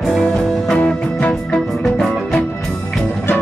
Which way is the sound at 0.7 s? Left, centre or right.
Left.